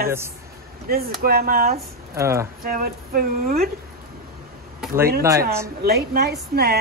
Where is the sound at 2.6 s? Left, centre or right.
Right.